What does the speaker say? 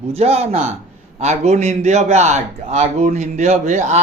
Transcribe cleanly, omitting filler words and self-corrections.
বুঝা না। আগুন হিন্দি হবে আগ, আগুন হিন্দি হবে।